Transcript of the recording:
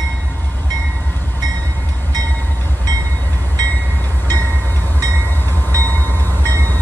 (no speech)